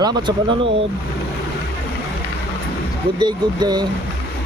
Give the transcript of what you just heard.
Salamat sa panonood. Good day, good day.